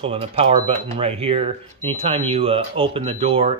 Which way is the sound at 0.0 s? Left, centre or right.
Right.